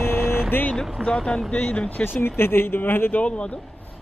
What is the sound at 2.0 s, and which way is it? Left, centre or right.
Speech, left.